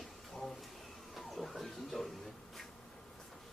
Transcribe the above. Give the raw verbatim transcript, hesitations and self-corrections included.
아, 수학하기 진짜 어렵네.